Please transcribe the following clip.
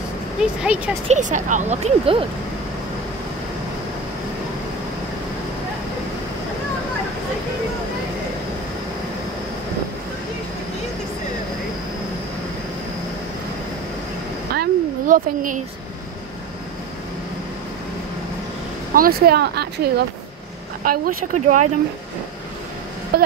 These HST sets are looking good. I'm loving these. Honestly, I actually love. I wish I could ride them. But